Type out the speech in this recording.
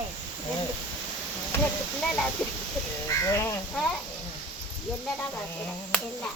ரெண்டு ரெண்டு பிள்ளைல. என்னடா பார்க்குற என்ன?